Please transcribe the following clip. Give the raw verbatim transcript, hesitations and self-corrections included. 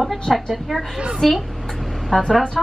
Woman checked in here. See? That's what I was talking.